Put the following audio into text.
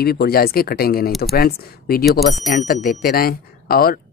भी पुर्जा इसके कटेंगे नहीं। तो फ्रेंड्स, वीडियो को बस एंड तक देखते रहें और।